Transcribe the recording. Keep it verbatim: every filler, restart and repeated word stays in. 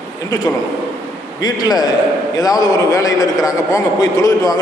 என்று சொல்லணும். வீட்டில் ஏதாவது ஒரு வேலையில் இருக்கிறாங்க, போங்க போய் தொழுதுட்டு வாங்க.